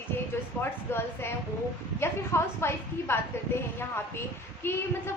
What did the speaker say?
जो sports girls हैं वो, या फिर हाउस वाइफ की बात करते हैं यहाँ पे कि मतलब।